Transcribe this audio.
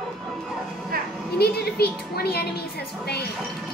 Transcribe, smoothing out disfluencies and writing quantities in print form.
You need to defeat 20 enemies as Fang.